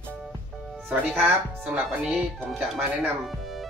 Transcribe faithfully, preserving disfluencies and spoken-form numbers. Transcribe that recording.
สวัสดีครับสำหรับวันนี้ผมจะมาแนะนำ